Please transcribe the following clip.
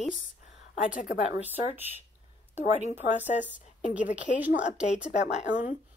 I talk about research, the writing process, and give occasional updates about my own